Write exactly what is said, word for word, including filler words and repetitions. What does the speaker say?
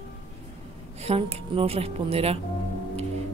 Hank no responderá.